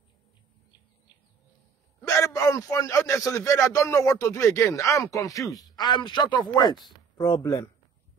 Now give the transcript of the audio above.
Very unfun, honestly, very, I don't know what to do again. I'm confused. I'm short of words. Problem.